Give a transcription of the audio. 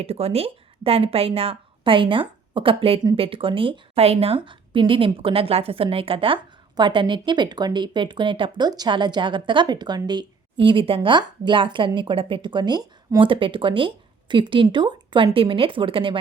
పెట్టుకొని దానిపైన ఒక ప్లేట్ని పెట్టుకొని పైన పిండి నింపుకున్న గ్లాసెస్ ఉన్నాయి కదా, వాటన్నిటిని పెట్టుకోండి. పెట్టుకునేటప్పుడు చాలా జాగ్రత్తగా పెట్టుకోండి. ఈ విధంగా గ్లాసులన్నీ కూడా పెట్టుకొని మూత పెట్టుకొని 15 to 20 minutes ఉడకనివ్వండి.